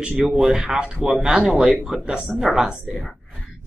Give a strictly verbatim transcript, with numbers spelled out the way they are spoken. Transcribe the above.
You would have to manually put the center lines there.